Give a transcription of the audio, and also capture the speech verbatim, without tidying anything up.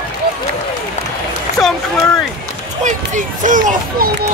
Tom Clurey, twenty-two off four.